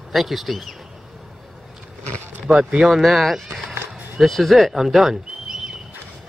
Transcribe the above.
Thank you, Steve. But beyond that, this is it. I'm done.